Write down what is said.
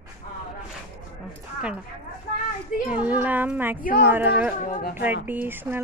കണ്ടോ, എല്ലാം മാക്സിമം ഓരോരോ ട്രഡീഷണൽ.